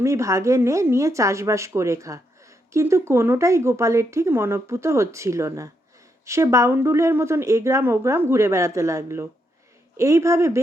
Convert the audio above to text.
ভাগে নে, নিয়ে চাষবাস করে খা। কিন্তু কোনোটাই গোপালের ঠিক মনঃপুত হচ্ছিল না। সে বাউন্ডুলের মতন এগ্রাম ওগ্রাম ঘুরে বেড়াতে লাগলো। এইভাবে।